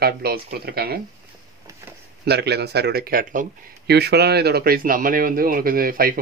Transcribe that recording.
Blouse கொடுத்துருக்காங்க. இந்த இருக்குல்ல தான் சாரியோட கேட்லாக். யூஸ்வலாக இதோட ப்ரைஸ் நம்மளே வந்து உங்களுக்கு இது 550.